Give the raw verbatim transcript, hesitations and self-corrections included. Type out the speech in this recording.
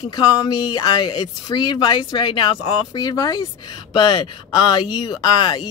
Call me. I it's free advice right now. It's all free advice. But uh, you uh.